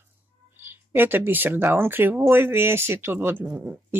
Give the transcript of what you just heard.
Это бисер, да, он кривой весь, и тут вот.